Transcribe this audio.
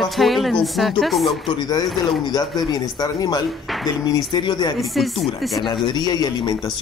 Trabajó en conjunto con autoridades de la Unidad de Bienestar Animal del Ministerio de Agricultura, Ganadería y Alimentación.